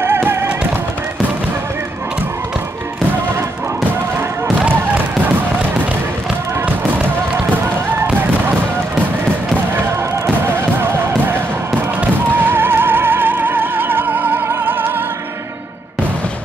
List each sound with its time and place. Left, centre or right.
0.0 s music: right
4.6 s a sound: right
10.4 s music: right
12.4 s music: right